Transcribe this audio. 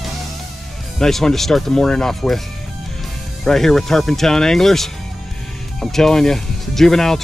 Nice one to start the morning off with. Right here with Tarpontown Anglers. I'm telling you, it's a juvenile